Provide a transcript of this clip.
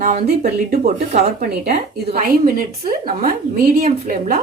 நான் வந்து இப்போ லிட்டு போட்டு கவர் பண்ணிட்டேன். இது 5 மினிட்ஸ் நம்ம மீடியம் ஃப்ளேமில்.